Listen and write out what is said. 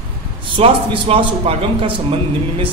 स्वास्थ्य विश्वास उपागम का संबंध निम्न में